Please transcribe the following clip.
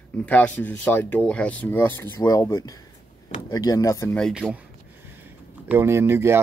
And the passenger side door has some rust as well, but again, nothing major. It'll need a new gas.